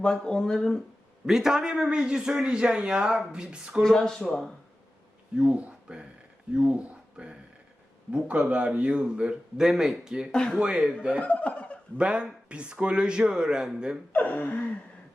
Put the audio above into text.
Bak onların Bir tane MMA'ci söyleyeceksin ya. Bir psikolog. Joshua. Yuh be. Yuh be. Bu kadar yıldır demek ki bu evde ben psikoloji öğrendim.